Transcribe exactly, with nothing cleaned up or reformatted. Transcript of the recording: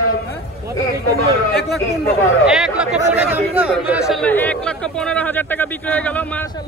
এক লাখ পনেরো। এক লক্ষ পনেরো, মাশাআল্লাহ, এক লক্ষ পনেরো হাজার টাকা বিক্রি হয়ে গেল মাশাআল্লাহ।